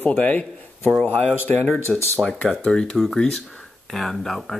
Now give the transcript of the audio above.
Beautiful day for Ohio standards. It's like 32 degrees, and I